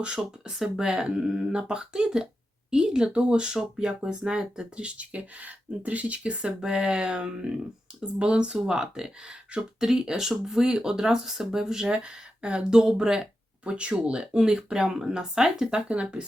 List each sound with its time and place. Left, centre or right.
0.0 s speech: centre
15.9 s speech: right